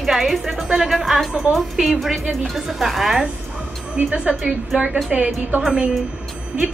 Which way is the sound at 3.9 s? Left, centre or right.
Right.